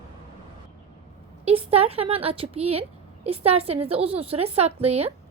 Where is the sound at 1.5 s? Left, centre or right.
Right.